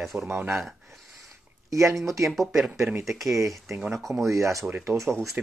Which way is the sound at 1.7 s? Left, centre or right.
Right.